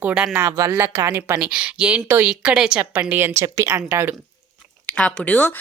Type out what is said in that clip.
కూడా నా వల్ల కాని పని. ఏంటో ఇక్కడే చెప్పండి అని చెప్పి అంటాడు. అప్పుడు.